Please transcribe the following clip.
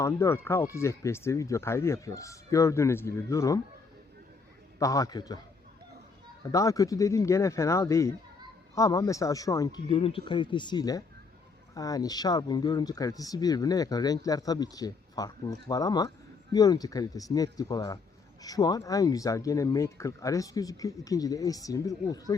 An 4K 30 FPS'te video kaydı yapıyoruz. Gördüğünüz gibi durum daha kötü. Daha kötü dediğim gene fena değil. Ama mesela şu anki görüntü kalitesiyle yani Sharp'ın görüntü kalitesi birbirine yakın. Renkler tabii ki farklılık var ama görüntü kalitesi netlik olarak şu an en güzel gene Mate 40 RS gözüküyor. İkinci de S21 Ultra.